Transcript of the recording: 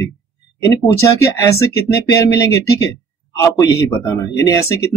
यानी पूछा कि ऐसे कितने पेयर मिलेंगे, ठीक है, आपको यही बताना है, यानी ऐसे कितने।